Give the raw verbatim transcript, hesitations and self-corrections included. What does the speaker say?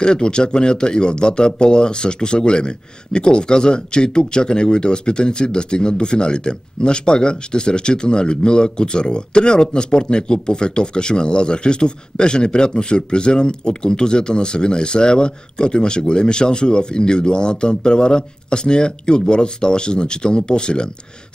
където очакванията и в двата пола също са големи. Николов каза, че и тук чака неговите възпитаници да стигнат до финалите. На шпага ще се разчита на Людмила Куцарова. Треньорът на спортния клуб по фехтовка Шумен Лазар Христов беше неприятно сюрпризиран от контузията на Савина Исаева, която имаше големи шансове в индивидуалната надпревара, а с нея и отборът ставаше значително по-силен.